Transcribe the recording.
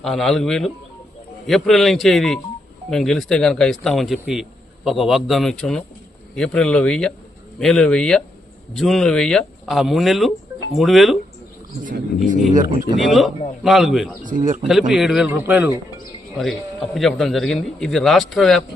ఆ 4,000 ఏప్రిల్ నుంచే ఇది మేము గెలిస్తే కనుక ఇస్తామని చెప్పి ఒక వాగ్దానం ఇచ్చాము. ఏప్రిల్లో 1000, మేలో 1000, జూన్లో 1000, ఆ 3 నెలలు 3,000, దీనిలో 4,000 కలిపి 7,000 రూపాయలు మరి అప్పు చెప్పడం జరిగింది. ఇది రాష్ట్ర వ్యాప్త.